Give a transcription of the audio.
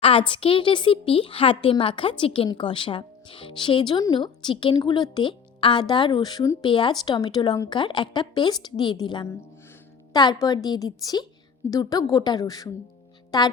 আজকের রেসিপি হাতে মাখা চিকেন কষা। সেই জন্য চিকেনগুলোতে আদা, রসুন, পেঁয়াজ, টমেটো, লঙ্কার একটা পেস্ট দিয়ে দিলাম। তারপর দিয়ে দিচ্ছি দুটো গোটা রসুন।